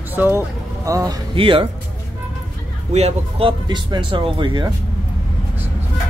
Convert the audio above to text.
So here we have a cup dispenser over here.